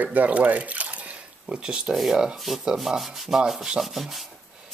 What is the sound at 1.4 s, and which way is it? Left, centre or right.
Speech, centre.